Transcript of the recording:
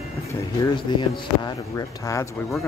Okay, here's the inside of Riptides. We were